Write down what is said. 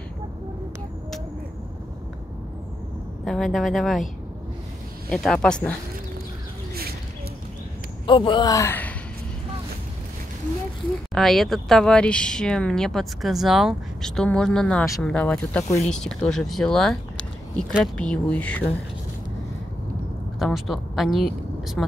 Давай, давай, давай. Это опасно. Опа! А этот товарищ мне подсказал, что можно нашим давать. Вот такой листик тоже взяла. И крапиву еще. Потому что они, смотрю,